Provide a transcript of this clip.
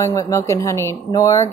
With milk and honey, nor